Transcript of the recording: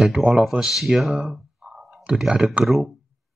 And to all of us here, to the other group,